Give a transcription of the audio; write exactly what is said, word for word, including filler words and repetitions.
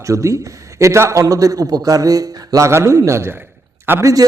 যদি এটা অন্যদের উপকারে লাগানোই না যায়। আপনি যে।